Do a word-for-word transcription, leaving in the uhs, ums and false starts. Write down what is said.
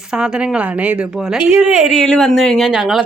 സാധനങ്ങളാണ് ഇതുപോലെ. ഈ ഒരു ഏരിയയിൽ വന്നു കഴിഞ്ഞാൽ ഞങ്ങൾ.